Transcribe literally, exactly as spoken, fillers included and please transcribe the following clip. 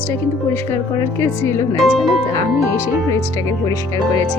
কিন্তু পরিষ্কার করার কেউ ছিল না, জানো তো, আমি এসেই ফ্রিজটাকে পরিষ্কার করেছি।